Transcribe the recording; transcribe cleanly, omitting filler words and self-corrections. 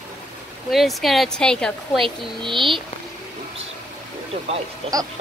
We're just gonna take a quick yeet. Oops. Your device doesn't.